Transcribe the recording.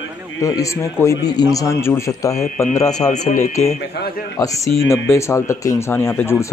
तो इसमें कोई भी इंसान जुड़ सकता है, 15 साल से लेके 80-90 साल तक के इंसान यहाँ पे जुड़ सकते।